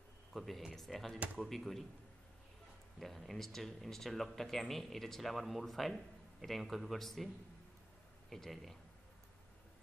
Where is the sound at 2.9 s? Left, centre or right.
Centre.